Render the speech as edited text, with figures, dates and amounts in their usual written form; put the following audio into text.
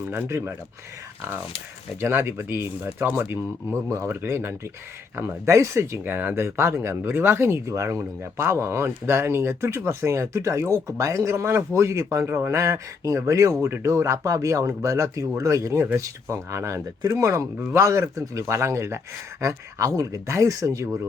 நன்றி மேடம். ஜனாதிபதி திரௌபதி முர்மு அவர்களே நன்றி. ஆமாம், தயவு செஞ்சுங்க அந்த பாருங்கள், விரிவாக நீதி வழங்கணுங்க. பாவம் இந்த நீங்கள் திருட்டு பசங்க, திருட்டு ஐயோ பயங்கரமான ஃபோர்ஜரி பண்ணுறவனை நீங்கள் வெளியே விட்டுட்டு ஒரு அப்பாவி அவனுக்கு பதிலாக தூக்கி உள்ள வைக்கிறீங்க, வச்சுட்டு போங்க. ஆனால் அந்த திருமணம் விவாகரத்துன்னு சொல்லி வராங்க இல்லை, அவங்களுக்கு தயவு செஞ்சு ஒரு